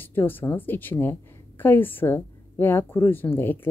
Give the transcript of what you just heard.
İstiyorsanız içine kayısı veya kuru üzüm de ekleyebilirsiniz.